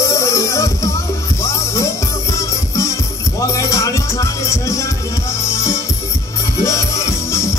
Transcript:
ว่าไงสาวลิ้นช้างเชิญได้นะ